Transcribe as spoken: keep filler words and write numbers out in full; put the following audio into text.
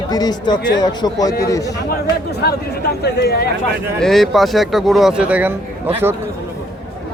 তিরিশ চাচ্ছে, একশো পঁয়ত্রিশ। এই পাশে একটা গরু আছে দেখেন দর্শক।